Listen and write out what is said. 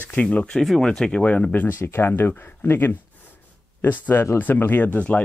Clean look. So if you want to take it away on the business, you can do. And you can, this little symbol here does light.